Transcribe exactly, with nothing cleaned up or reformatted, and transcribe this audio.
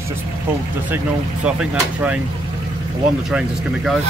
Just pulled the signal, so I think that train, one of the trains is going to go.